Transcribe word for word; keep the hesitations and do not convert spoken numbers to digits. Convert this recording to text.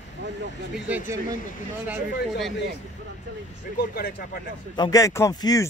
Speak that gentleman, but do not record anything. Record કરે છે આપણને. I'm getting confused.